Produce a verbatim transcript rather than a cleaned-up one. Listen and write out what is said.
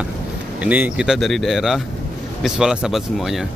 Ini kita dari daerah Misfalah sahabat semuanya.